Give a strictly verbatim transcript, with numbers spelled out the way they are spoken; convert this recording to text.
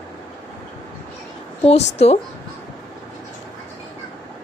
পোস্ত।